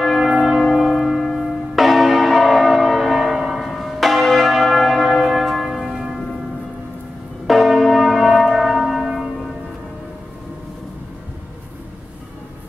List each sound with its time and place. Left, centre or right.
0.0 s church bell: centre
7.4 s church bell: centre